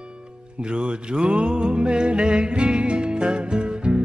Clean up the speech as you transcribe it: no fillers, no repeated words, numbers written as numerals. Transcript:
Dru, dru, me negrita.